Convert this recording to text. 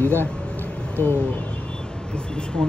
है। तो इसको।